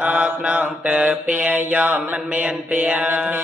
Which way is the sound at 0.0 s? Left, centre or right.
Right.